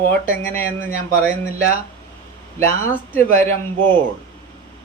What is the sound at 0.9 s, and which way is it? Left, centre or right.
Speech, right.